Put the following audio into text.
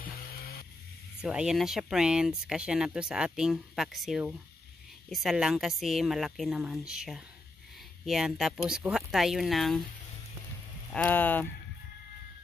So, ayan na siya, friends. Kasya na to sa ating paksiw. Isa lang kasi malaki naman siya. Yan. Tapos, kuha tayo ng